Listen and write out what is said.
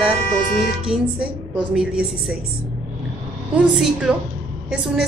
2015-2016. Un ciclo es un